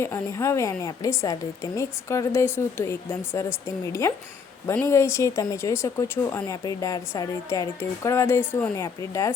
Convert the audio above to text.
અને હવે આને આપણે સારી રીતે મિક્સ કરી દઈશું, તો એકદમ સરસ તે મીડિયમ બની ગઈ છે, તમે જોઈ શકો છો. અને આપણી દાળ સારી રીતે આ રીતે ઉકળવા દઈશું અને આપણી દાળ.